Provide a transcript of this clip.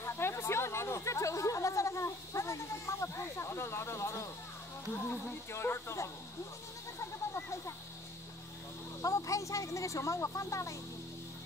哎，不行，你再走一下。来来来来来来，帮我拍一下。拿着拿着拿着，你掉哪儿找了？你那个帅哥帮我拍一下，帮我拍一下那个熊猫，我放大了已经。